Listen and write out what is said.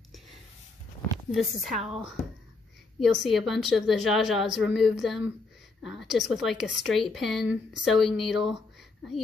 This is how you'll see a bunch of the Zsazsas remove them, just with like a straight pin sewing needle.